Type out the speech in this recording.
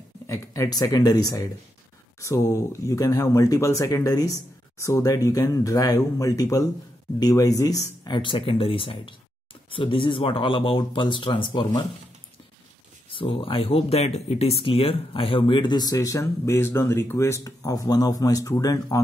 at secondary side. So you can have multiple secondaries so that you can drive multiple devices at secondary side. So this is what all about pulse transformer. So I hope that it is clear. I have made this session based on request of one of my student on.